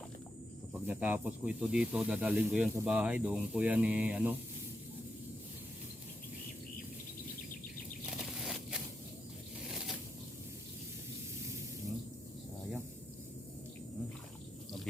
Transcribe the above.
Kapag natapos ko ito dito, dadalhin ko yan sa bahay. Doon ko yan eh, ano. Sayang.